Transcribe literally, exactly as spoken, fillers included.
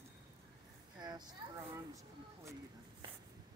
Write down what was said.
Cast bronze completed.